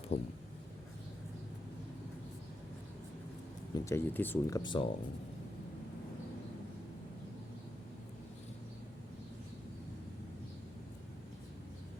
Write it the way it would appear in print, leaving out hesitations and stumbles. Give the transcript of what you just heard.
ผม มันจะอยู่ที่0กับ2